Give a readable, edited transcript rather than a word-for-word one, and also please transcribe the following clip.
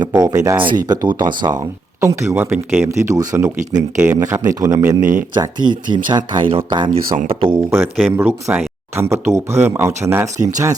คโปร์ไปได้ 4 ประตูต่อ 2 ต้องถือว่าเป็นเกมที่ดูสนุกอีกหนึ่งเกมนะครับในทัวร์นาเมนต์นี้ จากที่ทีมชาติไทยเราตามอยู่ 2 ประตู เปิดเกมรุกใส่ทำประตูเพิ่มเอาชนะทีมชาติ